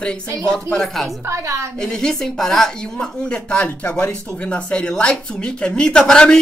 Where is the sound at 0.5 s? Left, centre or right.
Centre.